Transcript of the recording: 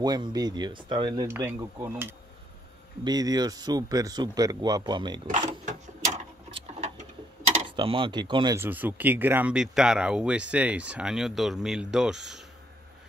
Buen vídeo. Esta vez les vengo con un vídeo súper, súper guapo, amigos. Estamos aquí con el Suzuki Grand Vitara V6, año 2002.